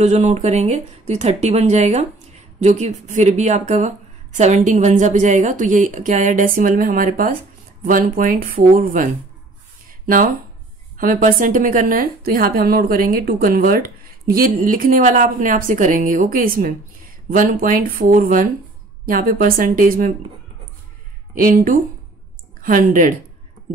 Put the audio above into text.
जो नोट करेंगे तो ये 30 बन जाएगा, जो कि फिर भी आपका 17 वन पे जाएगा। तो ये क्या आया डेसिमल में हमारे पास 1.41। नाउ हमें परसेंट में करना है तो यहाँ पे हम नोट करेंगे टू कन्वर्ट, ये लिखने वाला आप अपने आप से करेंगे। ओके, इसमें 1.41 यहाँ पे परसेंटेज में इंटू 100।